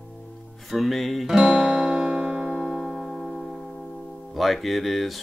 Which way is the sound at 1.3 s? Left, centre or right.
Centre.